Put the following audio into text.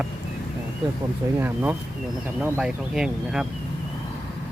เพื่อความสวยงามเนาะเนี่ยนะครับเนาะใบเขาแห้งนะครับ